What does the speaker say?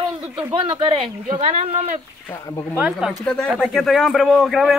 Vos no querés. Yo ganas no me falta. Quítate, quieto ya, hombre, vos grabé.